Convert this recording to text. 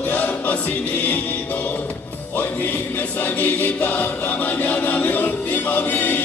De arpas y nido, hoy mi mesa y mi guitarra, mañana mi último.